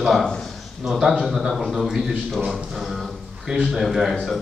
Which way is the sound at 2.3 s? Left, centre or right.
Centre.